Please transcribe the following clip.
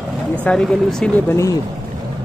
ये सारी गली उसी लिए बनी ही है।